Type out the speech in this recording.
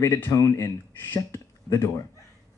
Tone in Shut the Door.